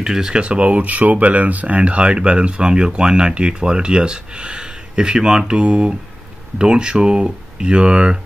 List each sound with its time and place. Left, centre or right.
0.0 s speech: centre; by 1.8 s right
1.8 s speech: right